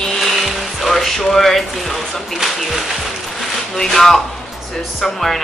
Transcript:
Jeans or shorts, you know, something cute. Going out to somewhere.